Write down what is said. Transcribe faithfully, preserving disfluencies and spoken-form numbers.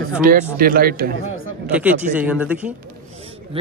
Date delight है। क्या क्या चीज़ है अंदर देखिए।